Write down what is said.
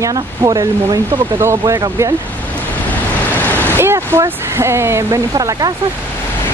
Por el momento, porque todo puede cambiar. Y después venir para la casa.